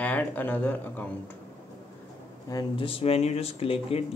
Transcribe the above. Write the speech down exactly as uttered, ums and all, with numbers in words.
Add another account, and just when you just click it,